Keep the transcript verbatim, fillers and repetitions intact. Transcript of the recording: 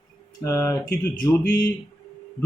কিন্তু যদি।